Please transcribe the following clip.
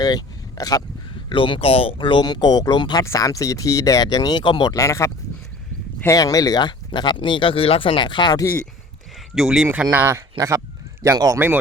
เลยนะครับ ลมโกกลมโกกลมพัด3-4 ทีแดดอย่างนี้ก็หมดแล้วนะครับ แห้งไม่เหลือนะครับ นี่ก็คือลักษณะข้าวที่ อยู่ริมคันนานะครับยังออกไม่หมด